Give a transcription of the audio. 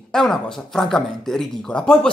È una cosa francamente ridicola. Poi